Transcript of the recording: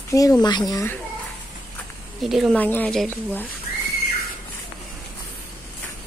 Ini rumahnya. Jadi rumahnya ada dua.